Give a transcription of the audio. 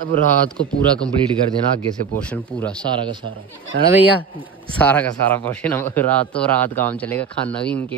अब रात को पूरा कंप्लीट कर देना आगे से पोर्शन पूरा सारा का सारा, है ना भैया? सारा का सारा पोर्शन अब रात तो रात काम चलेगा, खाना भी इनके।